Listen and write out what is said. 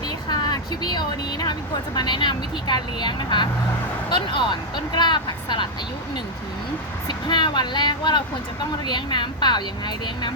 ดีค่ะคลิปวิดีโอนี้นะคะมินโกจะมาแนะนำวิธีการเลี้ยงนะคะ ต้นอ่อนต้นกล้าผักสลัดอายุ1ถึง15 วันแรกว่าเราควรจะต้องเลี้ยงน้ำเปล่ายังไงเลี้ยงน้ำ